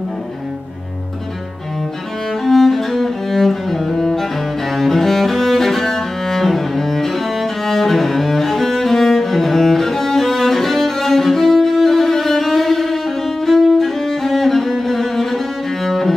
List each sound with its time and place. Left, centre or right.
2.4 s cello: centre